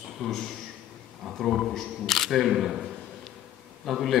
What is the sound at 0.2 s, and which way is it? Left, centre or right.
Speech, centre.